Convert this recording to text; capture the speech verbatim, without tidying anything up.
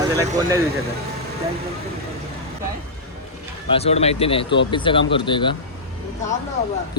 त्याला कोण नाही देऊ शकत. पासवर्ड माहिती नाही. तू ऑफिसचं काम करतोय का?